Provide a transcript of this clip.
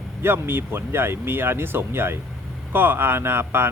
ย่อมมีผลใหญ่มีอานิสงส์ใหญ่ ก็อานาปา